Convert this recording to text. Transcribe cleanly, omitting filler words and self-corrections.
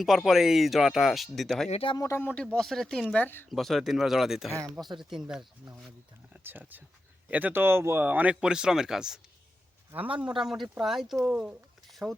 পর পর এই জোড়াটা দিতে হয়? এটা মোটামুটি বছরে তিনবার। বছরে তিনবার জোড়া দিতে হয়? হ্যাঁ, বছরে তিনবার নেওয়া দিতে হয়। আচ্ছা আচ্ছা, এতে তো অনেক পরিশ্রমের কাজ। আমার মোটামুটি প্রায় তো।